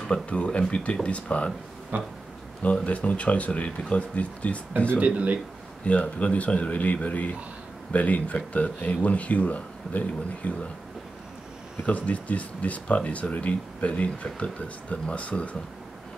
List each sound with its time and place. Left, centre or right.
0.1 s speech: left
1.9 s a sound: right
2.6 s speech: left
4.9 s a man's voice: right
5.9 s speech: left
11.8 s speech: left